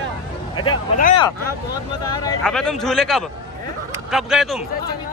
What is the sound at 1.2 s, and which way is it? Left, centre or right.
Speech, centre.